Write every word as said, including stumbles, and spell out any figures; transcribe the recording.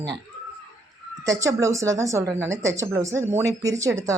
தைச்ச ப்ளவுஸில் தான் சொல்கிறேன் நான். தைச்ச ப்ளவுஸில் இது மூணையும் பிரித்து எடுத்தால்.